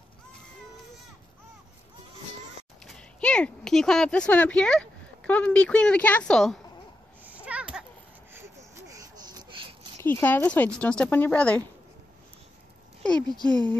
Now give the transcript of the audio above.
Here, can you climb up this one up here? Come up and be queen of the castle. Can you climb up this way? Just don't step on your brother. Baby Gabe.